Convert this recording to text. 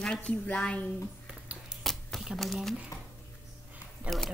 Gotta keep lying. Pick up again.